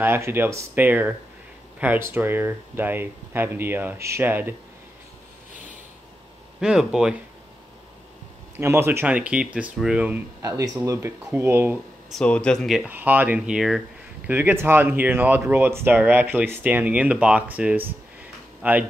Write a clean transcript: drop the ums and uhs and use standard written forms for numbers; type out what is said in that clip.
I actually do have a spare PowerDestroyer that I have in the shed. Oh boy. I'm also trying to keep this room at least a little bit cool so it doesn't get hot in here. Because if it gets hot in here and all the robots that are actually standing in the boxes, I